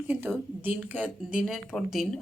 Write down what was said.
কিন্তু দিনের পর দিন।